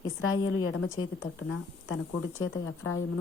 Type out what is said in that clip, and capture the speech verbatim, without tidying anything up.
ఇశ్రాయేలు ఎడమ చేతి తట్టున తన కుడిచేత ఎఫ్రాయిమును.